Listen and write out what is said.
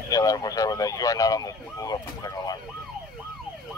Yeah, ladder 4, sorry about that. You are not on this. We'll go for the second alarm.